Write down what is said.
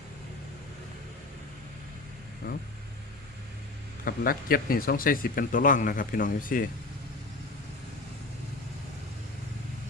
เอา ครับหลัก7นี่สงสัยสิเป็นตัวรองนะครับ พี่น้อง FC